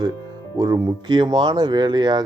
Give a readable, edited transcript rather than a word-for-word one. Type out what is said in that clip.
ஒரு முக்கியமான வேலையாக.